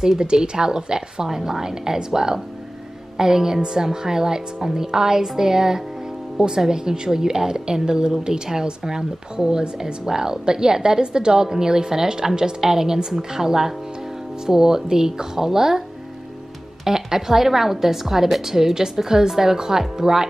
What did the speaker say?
See the detail of that fine line as well. Adding in some highlights on the eyes there. Also making sure you add in the little details around the paws as well. But yeah, that is the dog nearly finished. I'm just adding in some color for the collar. And I played around with this quite a bit too, just because they were quite bright.